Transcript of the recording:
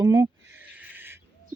Тому.